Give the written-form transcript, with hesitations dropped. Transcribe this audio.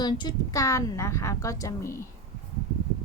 ส่วนชุดกันนะคะก็จะมี